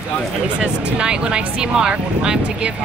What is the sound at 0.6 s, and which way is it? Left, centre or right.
Speech, right.